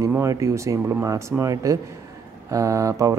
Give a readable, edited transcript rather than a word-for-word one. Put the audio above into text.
Minimum ആയിട്ട് use ചെയ്യുമ്പോഴും maximum ആയിട്ട് പവർ.